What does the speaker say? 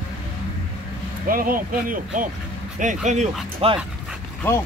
Agora vamos, canil, vamos. Vem, canil, vai. Vamos.